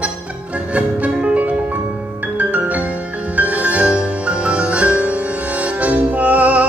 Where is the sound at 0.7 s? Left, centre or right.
Right.